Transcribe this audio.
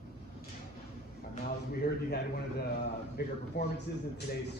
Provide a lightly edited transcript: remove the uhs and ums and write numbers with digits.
Now, as we heard, you had one of the bigger performances in today's